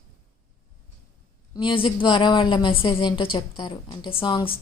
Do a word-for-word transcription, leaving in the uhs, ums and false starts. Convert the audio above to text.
Music ద్వారా వాళ్ళ message ఏంటో చెప్తారు, అంటే సాంగ్స్.